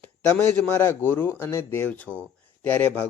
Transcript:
તમે જ મારા ગુરુ અને દેવ છો. ત્યારે.